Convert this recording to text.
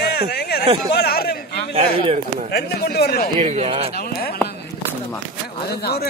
யார் வீடியோ எடுக்கணும்? ரன் கொண்டு வரணும். நீ எடுக்கிறியா? சும்மா.